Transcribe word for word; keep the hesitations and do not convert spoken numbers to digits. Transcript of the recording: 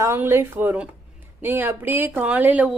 Long life வரும். நீங்கள் அப்படியே காலையில்.